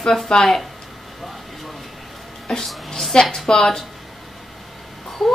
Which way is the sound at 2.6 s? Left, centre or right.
Centre.